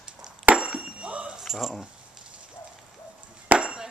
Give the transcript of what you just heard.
Uh-oh.